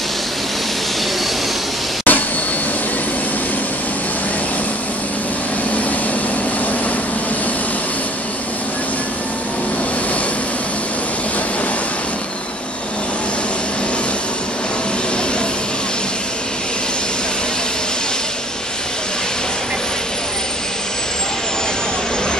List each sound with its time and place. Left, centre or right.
2.1 s vehicle: left